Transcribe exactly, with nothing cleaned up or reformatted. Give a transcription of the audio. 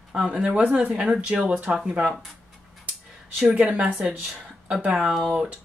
Um, and there was another thing I know Jill was talking about. She would get a message about